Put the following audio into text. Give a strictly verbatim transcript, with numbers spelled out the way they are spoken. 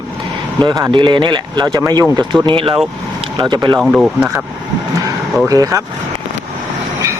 โดยผ่านรีเลย์นี่แหละ เราจะไม่ยุ่งกับชุดนี้แล้วเราจะไปลองดูนะครับ โอเคครับ